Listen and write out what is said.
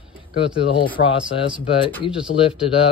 Go through the whole process, but you just lift it up.